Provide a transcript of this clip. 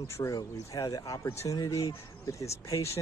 True. We've had the opportunity with his patience.